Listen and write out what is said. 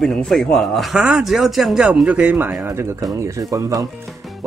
变成废话了啊！哈，只要降价我们就可以买啊，这个可能也是官方。